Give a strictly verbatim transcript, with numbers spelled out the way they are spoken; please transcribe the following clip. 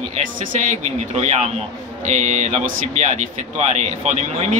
S sei, quindi troviamo eh, la possibilità di effettuare foto in movimento.